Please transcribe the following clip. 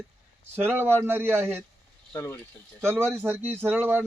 सरळ वाढणारी आहेत, तलवारीसारखी सरळ वाढ.